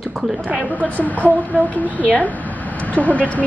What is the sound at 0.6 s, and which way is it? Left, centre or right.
A woman's voice, left.